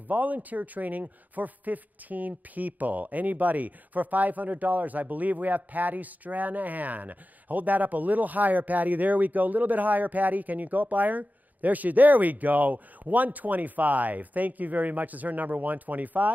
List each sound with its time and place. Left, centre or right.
0.1 s a man's voice: right